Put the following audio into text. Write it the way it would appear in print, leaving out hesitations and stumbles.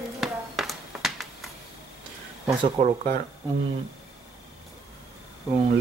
Vamos a colocar un